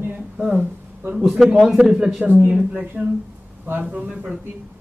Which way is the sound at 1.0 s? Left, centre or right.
Centre.